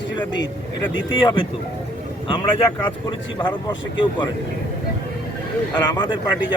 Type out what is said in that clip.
সেটা দিন, এটা দিতেই হবে তো। আমরা যা কাজ করেছি ভারতবর্ষে কেউ করেনি, আর আমাদের পার্টি যা।